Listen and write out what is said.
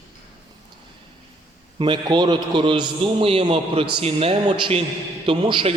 Ми коротко роздумуємо про ці немочі, тому що